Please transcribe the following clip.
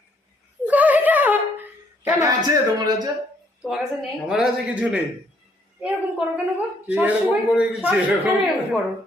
গয়না কেন? টাকা আছে তোমার কাছে? তোমার কাছে নেই? আমার কাছে কিছু নেই। এরকম করো কেন গো? কি এরকম করে কিছু? সবসময় কেন এরকম করো?